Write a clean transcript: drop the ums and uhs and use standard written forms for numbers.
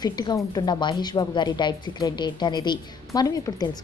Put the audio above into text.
ఫిట్గా ఉంటున్న మహేష్ బాబు గారి డైట్ సీక్రెట్ ఏంటనేది మనం ఇప్పుడు తెలుసుకుందాం.